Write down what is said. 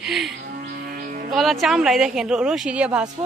গলা চামড়াই দেখেন রশি দিয়ে ভাস।